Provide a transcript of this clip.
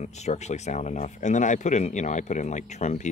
Structurally sound enough. And then I put in, you know, I put in like trim pieces.